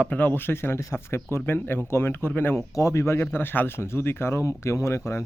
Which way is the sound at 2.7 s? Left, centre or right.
Left.